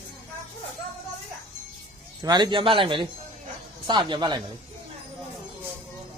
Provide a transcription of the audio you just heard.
ဒီမှာလေးပြန်ပတ်လိုက်မယ်လေအစပြန်ပတ်လိုက်မယ်လေ။